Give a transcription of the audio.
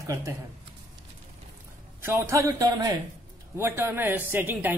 करते हैं। चौथा जो टर्म है वह टर्म है सेटिंग टाइम।